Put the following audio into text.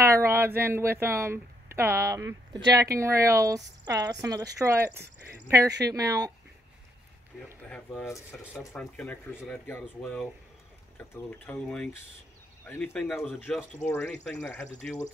Tie rods in with them, the jacking rails, some of the struts, parachute mount. Yep, they have a set of subframe connectors that I've got as well. Got the little toe links. Anything that was adjustable or anything that had to deal with